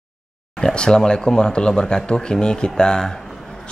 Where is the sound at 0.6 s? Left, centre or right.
Centre.